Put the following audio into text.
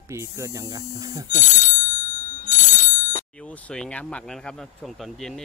ปี๋เกิดหยังกั๋น วิวสวยงามมากเลยนะครับ ช่วงต๋อนเย็นนี